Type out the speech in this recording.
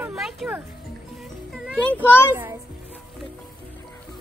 My turn. King Claus.